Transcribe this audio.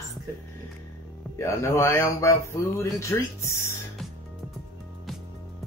Cookie. Y'all know how I am about food and treats.